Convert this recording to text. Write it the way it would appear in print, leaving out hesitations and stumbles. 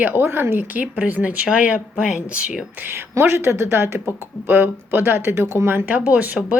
Орган, який призначає пенсію. Можете подати документи або особисто.